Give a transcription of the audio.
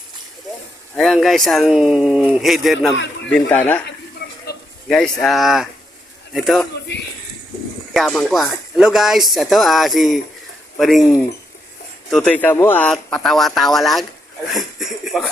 Ayan guys, ang header ng bintana. Guys, ito. Kamang ko ah. Hello guys, ito si paring Tutoy ka mo at patawa-tawa lang.